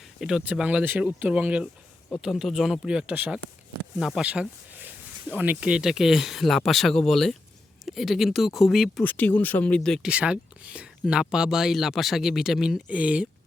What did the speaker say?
এটা হচ্ছে বাংলাদেশের উত্তরবঙ্গের অত্যন্ত জনপ্রিয় একটা শাক, নাপা শাক। অনেকে এটাকে লাপা শাকও বলে। এটা কিন্তু খুবই পুষ্টিগুণ সমৃদ্ধ একটি শাক। নাপা বা এই লাপা শাকে ভিটামিন এ,